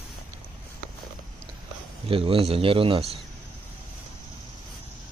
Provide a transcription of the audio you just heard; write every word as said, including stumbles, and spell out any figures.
Les voy a enseñar unas.